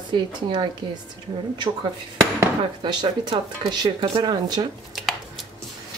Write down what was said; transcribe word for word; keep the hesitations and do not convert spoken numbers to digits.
Zeytinyağı gezdiriyorum. Çok hafif arkadaşlar. Bir tatlı kaşığı kadar anca.